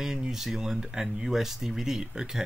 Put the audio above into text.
New Zealand, and US DVD. Okay.